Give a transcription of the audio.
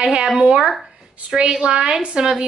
Have more straight lines. Some of you